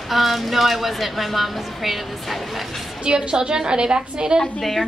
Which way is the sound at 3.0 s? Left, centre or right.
Right.